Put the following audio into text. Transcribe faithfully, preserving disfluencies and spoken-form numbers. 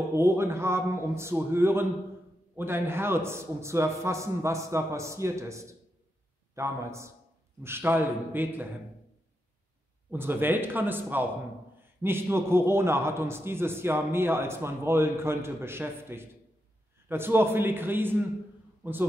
Ohren haben, um zu hören, und ein Herz, um zu erfassen, was da passiert ist. Damals im Stall in Bethlehem. Unsere Welt kann es brauchen. Nicht nur Corona hat uns dieses Jahr mehr, als man wollen könnte, beschäftigt. Dazu auch viele Krisen und so.